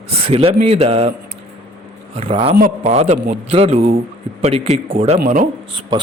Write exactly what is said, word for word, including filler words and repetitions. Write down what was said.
శిల మీద రామపాద ముద్రలు ఇప్పటికీ కూడా మనం స్పష్ట.